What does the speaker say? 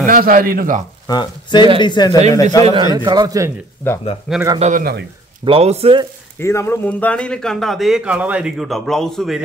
എല്ലാ സാരിയിലും ഇതാ same design, same design ആണ്, കളർ ചേഞ്ച്. ഇതാ ഇങ്ങനെ കണ്ടാൽ തന്നെ അറിയും. ബ്ലൗസ് ഈ നമ്മൾ മുന്താണിയിൽ കണ്ട അതേ കളറായിരിക്കും കേട്ടോ ബ്ലൗസ് വരിക.